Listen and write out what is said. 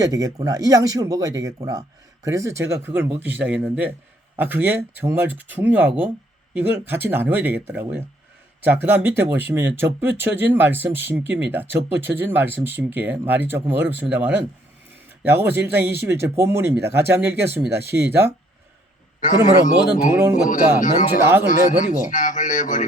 되겠구나. 이 양식을 먹어야 되겠구나. 그래서 제가 그걸 먹기 시작했는데 그게 정말 중요하고 이걸 같이 나눠야 되겠더라고요. 자, 그 다음 밑에 보시면 접붙여진 말씀 심기입니다. 접붙여진 말씀 심기. 말이 조금 어렵습니다만은 야고보서 1장 21절 본문입니다. 같이 한번 읽겠습니다. 시작. 그러므로 모든 더러운 것과 넘치는 악을 내버리고.